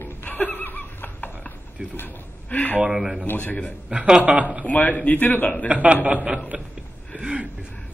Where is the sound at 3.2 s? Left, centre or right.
Left.